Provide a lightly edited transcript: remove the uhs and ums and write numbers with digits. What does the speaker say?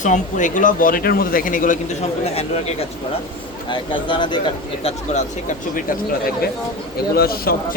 সম্পূর্ণ এগুলো বডিটার মধ্যে দেখেন, এগুলো কিন্তু সম্পূর্ণ হ্যান্ডওয়ার্কের কাজ করা, কাজদানা দিয়ে কাজ করা আছে, কারচুপির কাজ করা থাকবে। এগুলো সবচেয়ে।